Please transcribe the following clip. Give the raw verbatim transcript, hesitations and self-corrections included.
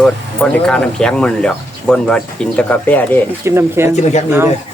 พอได้ค่าน้ำแข็งมันแล้วบนว่ากินแต่กาแฟเด้ กินน้ำแข็ง กินน้ำแข็งดีเลย